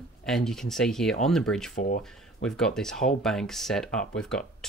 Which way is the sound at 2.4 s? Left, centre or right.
Centre.